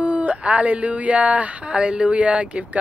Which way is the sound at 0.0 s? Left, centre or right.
Right.